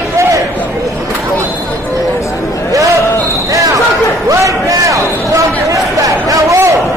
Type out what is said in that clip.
Yep. Now, right now, from his back. Now roll.